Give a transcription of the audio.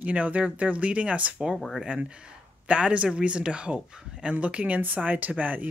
You know, they're leading us forward, and that is a reason to hope. And looking inside Tibet,